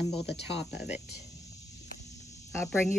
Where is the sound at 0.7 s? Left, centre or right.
Centre.